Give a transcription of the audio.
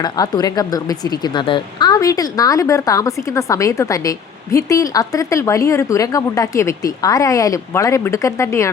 ആ തുരങ്കം നിർമ്മിച്ചിരിക്കുന്നത്. ആ വീട്ടിൽ 4 പേർ താമസിക്കുന്ന സമയത്ത് തന്നെ ഭിത്തിയിൽ അത്തരത്തിൽ വലിയൊരു തുരങ്കമുണ്ടാക്കിയ വ്യക്തി ആരായാലും വളരെ മിടുക്കൻ തന്നെയാണ്.